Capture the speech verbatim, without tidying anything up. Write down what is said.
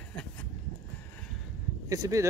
It's a bit